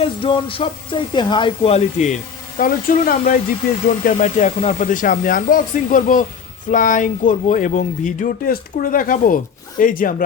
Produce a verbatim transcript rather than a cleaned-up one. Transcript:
Drone সবচাইতে high কোয়ালিটির। তাহলে চলুন আমরা এই জিপিএস ড্রোন ক্যামেরাটি এখন আপনাদের সামনে আনবক্সিং করব, ফ্লাইং করব এবং ভিডিও টেস্ট করে দেখাবো। এই যে আমরা।